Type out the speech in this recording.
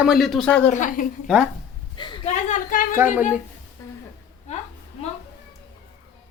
म्हणली तू सागरला? हा? काय झालं? काय? काय म्हणली? हा? मग?